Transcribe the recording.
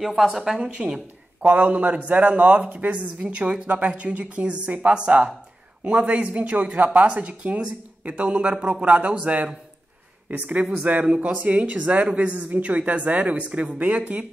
E eu faço a perguntinha. Qual é o número de 0 a 9 que vezes 28 dá pertinho de 15 sem passar? Uma vez 28 já passa de 15, então o número procurado é o 0. Escrevo 0 no quociente, 0 vezes 28 é 0, eu escrevo bem aqui.